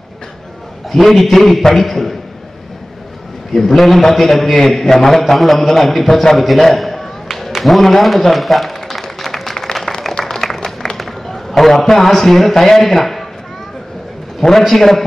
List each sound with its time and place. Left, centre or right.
0.9 s a man's voice: centre
3.5 s a man's voice: centre
9.2 s a sound: centre
10.0 s music: centre
11.0 s a man's voice: centre
14.7 s a man's voice: centre